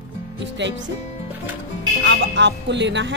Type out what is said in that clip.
इस टाइप से। अब आपको लेना है।